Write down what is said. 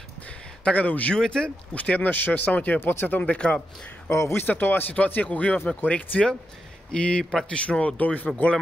Така да уживајте, уште еднаш само ќе ве потсетам дека во истата оваа ситуација кога имавме корекција и практично добивме голема